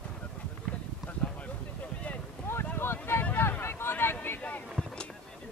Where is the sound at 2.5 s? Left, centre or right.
Left.